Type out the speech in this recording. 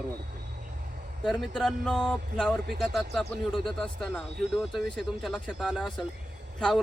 तर मित्रांनो, फ्लावर पिकात आजचा आपण व्हिडिओ देत असताना व्हिडिओचा विषय तुमच्या लक्षात आला असेल. फ्लावर.